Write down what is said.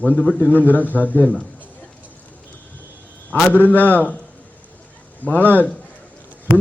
ಒಂದು ಬಿಟ್ಟು ಇನ್ನೊಂದು ಇರೋಕ್ಕೆ ಸಾಧ್ಯ ಇಲ್ಲ. ಆದ್ದರಿಂದ ಬಹಳ.